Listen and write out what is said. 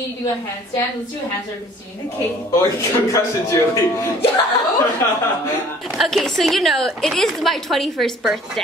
Do a handstand. Let's do a handstand, Christine. Okay. Oh, concussion, Julie. Okay, so you know, it is my 21st birthday.